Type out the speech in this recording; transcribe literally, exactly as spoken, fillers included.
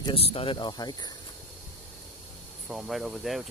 Just started our hike from right over there, which